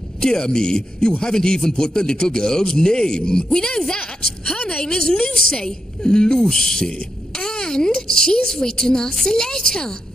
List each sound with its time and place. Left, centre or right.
0.2 s speech: left
6.9 s speech: left